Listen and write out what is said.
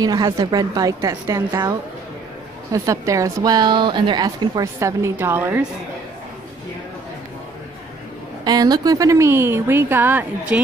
You know, has the red bike that stands out. It's up there as well, and they're asking for $70. And look in front of me, we got